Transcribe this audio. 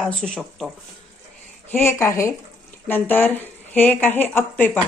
असू शकतो. हे एक आहे. नंतर हे एक आहे अप्पे.